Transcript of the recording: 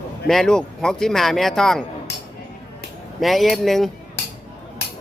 แม่ลูก65แม่ท้อง แม่F1